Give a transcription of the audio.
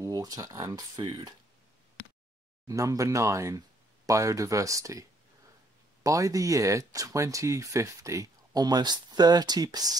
Water and food. Number 9. Biodiversity. By the year 2050, almost 30%